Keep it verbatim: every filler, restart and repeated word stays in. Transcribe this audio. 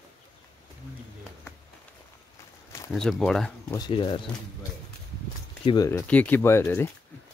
यो चाहिँ बडा बसिरहेको छ। के भयो के के भयो अरे?